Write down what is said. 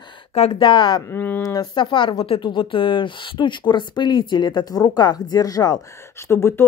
Когда Сафар вот эту вот штучку, распылитель этот в руках держал, чтобы